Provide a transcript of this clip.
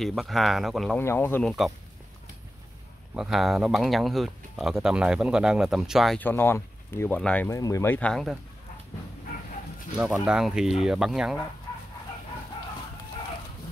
Thì Bắc Hà nó còn láu nháu hơn con cọc. Bắc Hà nó bắn nhắng hơn. Ở cái tầm này vẫn còn đang là tầm choai cho non, như bọn này mới mười mấy tháng thôi. Nó còn đang thì bắn nhắng lắm.